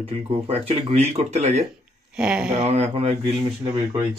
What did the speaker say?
It will go for actually grill করতে লাগে। হ্যাঁ। আমার এখন আর গ্রিল মেশিনটা বের করার ইচ্ছা।